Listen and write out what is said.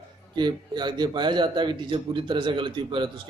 कि यदि पाया जाता है कि टीचर पूरी तरह से गलती पर है तो उसके।